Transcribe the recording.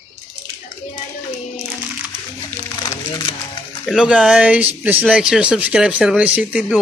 Happy Halloween. Hello guys, please like, share, subscribe Sir City.